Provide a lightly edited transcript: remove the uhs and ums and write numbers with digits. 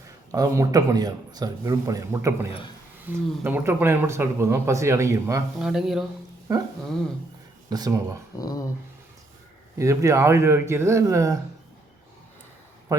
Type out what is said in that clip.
அதாவது முட்டை பணியாரம், சாரி, வெறும் பணியாரம், முட்டை பணியாரம். இந்த முட்டை பணியாரம் மட்டும் சாப்பிட்டு போதுமா? பசி அடங்கிருமா? அடங்கிரும். ஆ? ம். நெசமாவா? ம். இது எப்படி ஆவியில் வைக்கிறதா இல்லை?